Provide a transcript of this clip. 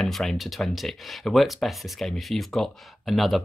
Frame to 20. It works best, this game, if you've got another